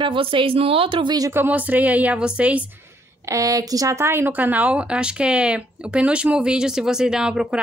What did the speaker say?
Pra vocês no outro vídeo que eu mostrei aí a vocês, que já tá aí no canal, eu acho que é o penúltimo vídeo, se vocês derem uma procurada.